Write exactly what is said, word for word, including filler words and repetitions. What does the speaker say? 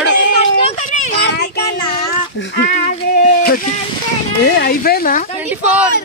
ఏ అయిపోయిందా? Twenty four.